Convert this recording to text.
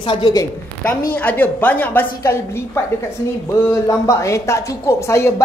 Saja, geng. Kami ada banyak basikal lipat dekat sini berlambak eh. Tak cukup saya.